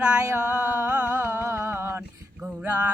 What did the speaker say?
Gora.